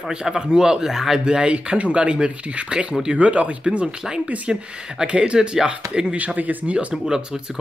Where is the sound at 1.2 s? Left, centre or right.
Right.